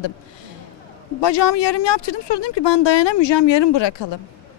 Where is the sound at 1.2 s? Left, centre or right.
Left.